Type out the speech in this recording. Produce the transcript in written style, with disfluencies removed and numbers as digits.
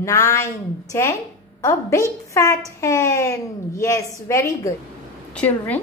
9, 10, a big fat hen. Yes, very good. Children,